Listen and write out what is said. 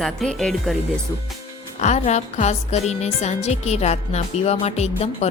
સાથે એડ કરી દેશું. આ રાબ ખાસ કરીને સાંજે કે રાતના પીવા માટે એકદમ.